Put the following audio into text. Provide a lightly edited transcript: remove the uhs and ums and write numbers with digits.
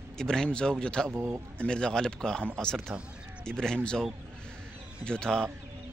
इब्राहिम ज़ौक़ जो था वो मिर्ज़ा ग़ालिब का हम असर था। इब्राहिम ज़ौक़ जो था।